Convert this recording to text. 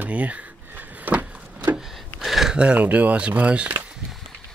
Here. That'll do, I suppose.